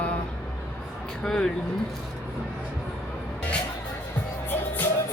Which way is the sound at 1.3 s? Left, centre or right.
Centre.